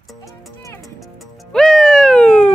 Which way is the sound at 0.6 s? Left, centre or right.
Centre.